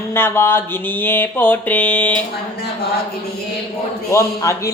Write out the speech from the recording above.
அன்னவாகினியே போற்றி. அன்னவாகினியே போற்றி. ஓம் அகில.